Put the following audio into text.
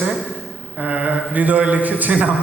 হৃদয় লিখেছি নাম।